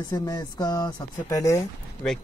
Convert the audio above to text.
जैसे मैं इसका सबसे पहले।